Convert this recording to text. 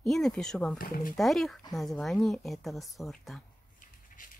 И напишу вам в комментариях название этого сорта.